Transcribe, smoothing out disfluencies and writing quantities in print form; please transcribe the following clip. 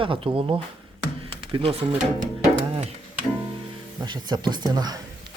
То воно підносимо ми тут. Ай, наша ця пластина.